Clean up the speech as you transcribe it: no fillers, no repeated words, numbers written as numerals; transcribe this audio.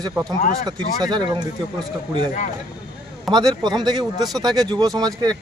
প্রথম পুরস্কার 30,000 এবং দ্বিতীয় পুরস্কার 20,000 টাকা। আমাদের প্রথম থেকে উদ্দেশ্য থাকে যুব সমাজকে।